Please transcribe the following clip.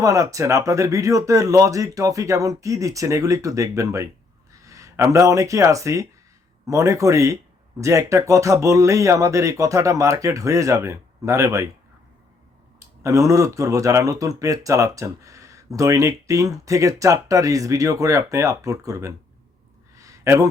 বানাচ্ছেন, আপনাদের ভিডিওতে লজিক টপিক এমন কি দিচ্ছেন, এগুলি একটু দেখবেন ভাই। আমরা অনেকেই আছি মনে করি যে একটা কথা বললেই আমাদের এই কথাটা মার্কেট হয়ে যাবে। না রে ভাই, আমি অনুরোধ করব যারা নতুন পেজ চালাচ্ছেন, দৈনিক 3 থেকে 4টা রিলস ভিডিও করে আপনি আপলোড করবেন এবং